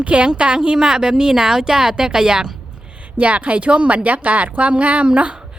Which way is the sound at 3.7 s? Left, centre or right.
Right.